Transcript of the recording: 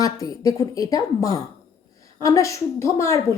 দেখুন এটা মা, আমরা শুদ্ধ মা আর বলি।